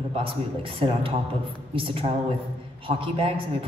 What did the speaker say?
The bus, we would like sit on top of, we used to travel with hockey bags and we